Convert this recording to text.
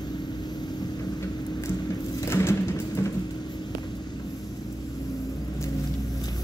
(no speech)